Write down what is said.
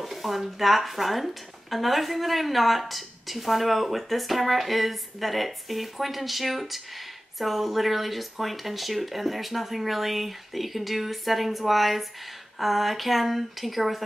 On that front. Another thing that I'm not too fond about with this camera is that it's a point and shoot. So literally just point and shoot, and there's nothing really that you can do settings wise. I can tinker with a